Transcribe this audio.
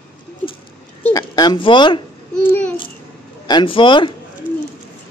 M for? N for?